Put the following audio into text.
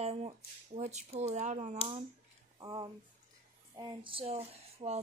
I won't let you pull it out on. And so, well,